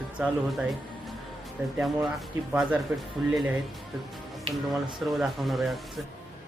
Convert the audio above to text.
चालू होत आहे, तर त्यामुळं अख्खी बाजारपेठ फुललेली आहे. तर आपण तुम्हाला सर्व दाखवणार आहे आजचं.